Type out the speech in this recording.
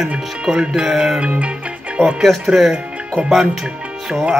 Called Orchestre Kobantu. So